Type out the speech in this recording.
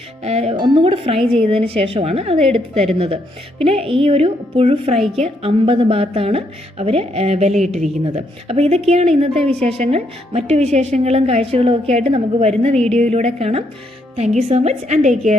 ഒന്നുകൂടെ ഫ്രൈ ചെയ്തതിന് ശേഷമാണ് അത് എടുത്ത് തരുന്നത്. പിന്നെ ഈ ഒരു പുഴു ഫ്രൈക്ക് 50 ബാത്താണ് അവർ വിലയിട്ടിരിക്കുന്നത്. അപ്പോൾ ഇതൊക്കെയാണ് ഇന്നത്തെ വിശേഷങ്ങൾ. മറ്റു വിശേഷങ്ങളും കാഴ്ചകളും ഒക്കെ ആയിട്ട് നമുക്ക് വരുന്ന വീഡിയോയിലൂടെ കാണാം. Thank you so much and take care.